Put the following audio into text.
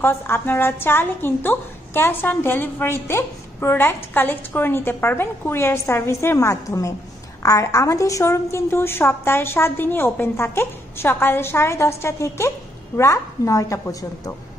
আপনারা চাইলে কিন্তু ক্যাশ অন ডেলিভারিতে প্রোডাক্ট কালেক্ট করে নিতে পারবেন কুরিয়ার সার্ভিসের মাধ্যমে। আর আমাদের শোরুম কিন্তু সপ্তাহে 7 দিনই ওপেন থাকে, সকাল 10:30 থেকে রাত 9টা পর্যন্ত।